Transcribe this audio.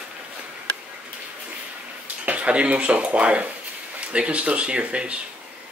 How do you move so quiet? They can still see your face.